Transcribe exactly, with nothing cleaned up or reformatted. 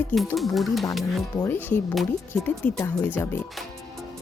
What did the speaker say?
কিন্তু বড়ি বানানোর পরে সেই বড়ি খেতে তিতা হয়ে যাবে।